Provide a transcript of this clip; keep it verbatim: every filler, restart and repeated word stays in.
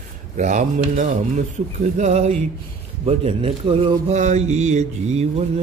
राम नाम सुखदाई, भजन करो भाई, ये जीवन।